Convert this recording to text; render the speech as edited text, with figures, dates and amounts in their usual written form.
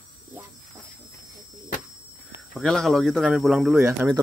Ya, pas selesai kuliah. Oke lah kalau gitu kami pulang dulu ya. Kami.